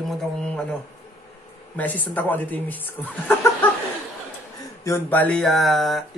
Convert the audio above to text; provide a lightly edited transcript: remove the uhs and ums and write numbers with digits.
Nakalimutan kong ano, may assistant ako, andito yung misis ko. Yun, bali,